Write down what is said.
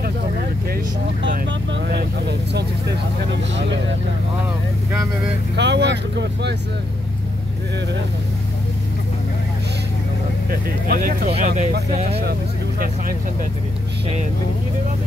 Communication? ניין, ניין, 20 stations קענען. Car wash, לכבוד פסח. Electro.